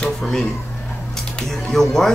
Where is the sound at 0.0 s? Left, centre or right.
Centre.